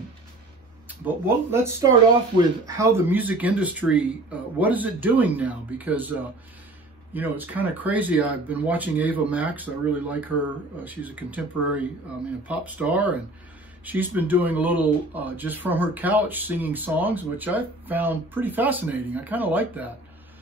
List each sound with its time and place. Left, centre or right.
0.8 s speech: centre
7.2 s speech: centre